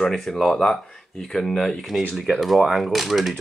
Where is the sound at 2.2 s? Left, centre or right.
Centre.